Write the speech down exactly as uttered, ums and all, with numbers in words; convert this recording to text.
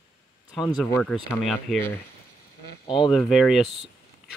Tons of workers coming up here. All the various